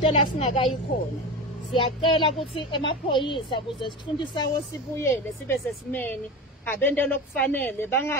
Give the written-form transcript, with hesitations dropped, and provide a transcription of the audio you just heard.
Tela singakayi khona. Siyacela ukuthi emaphoyisa kuze sitfunti sawo sibuyele sibe sesimeni, abente lokufanele.